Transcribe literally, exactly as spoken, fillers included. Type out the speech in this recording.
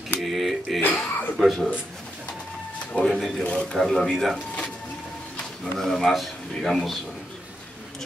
Que eh, pues obviamente abarcar la vida, no nada más, digamos,